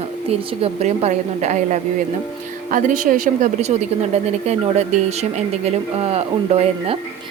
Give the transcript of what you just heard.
തിരിച്ച് ഗബ്രിയും പറയുന്നുണ്ട് I love you എന്ന്. അതിനുശേഷം ഗബ്രി ചോദിക്കുന്നുണ്ട്, നിനക്ക് എന്നോട് ദേഷ്യം എന്തെങ്കിലും ഉണ്ടോ എന്ന്.